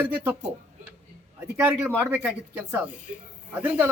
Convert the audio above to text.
ತಪ್ಪು. ಅಧಿಕಾರಿಗಳು ಮಾಡಬೇಕಾಗಿತ್ತು ಕೆಲಸ ಅದು. ಅದರಿಂದ.